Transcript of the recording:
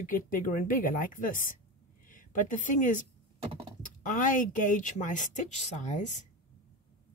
Get bigger and bigger like this. But the thing is, I gauge my stitch size.